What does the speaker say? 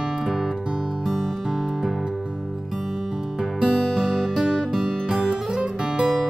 (no speech)